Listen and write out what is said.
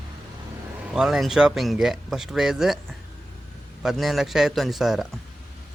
Online ಶಾಪಿಂಗ್ಗೆ first prize 15,51,000.